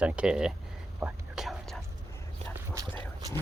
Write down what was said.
이렇게 이렇게 자, 보세요.